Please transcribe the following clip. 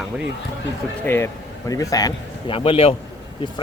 งมาที่พี่สุดเขตวันนี้พี่แสงอย่างเบิ้ลเร็วพี่